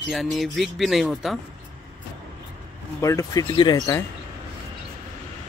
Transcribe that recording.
यानी वीक भी नहीं होता, बर्ड फिट भी रहता है।